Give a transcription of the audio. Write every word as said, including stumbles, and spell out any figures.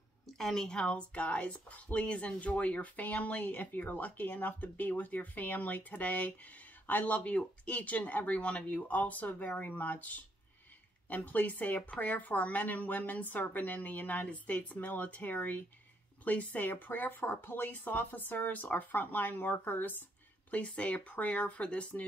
Anyhow, guys, please enjoy your family if you're lucky enough to be with your family today. I love you, each and every one of you, also very much. And please say a prayer for our men and women serving in the United States military. Please say a prayer for our police officers, our frontline workers. Please say a prayer for this new